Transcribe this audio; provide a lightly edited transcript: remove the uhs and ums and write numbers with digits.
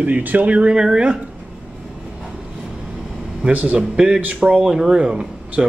The utility room area. This is a big sprawling room. So